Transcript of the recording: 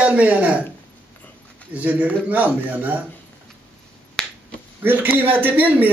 Gelmeyene, üzülürüm almayana. Gül kıymeti bilmeyen.